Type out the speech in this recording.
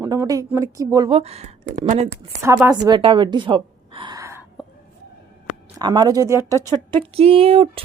মোটামুটি মানে কি বলবো, মানে সাবাস বেটা বেটি সব। আমারও যদি একটা ছোট্ট কিউট।